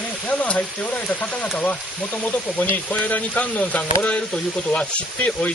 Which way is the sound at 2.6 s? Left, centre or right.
Left.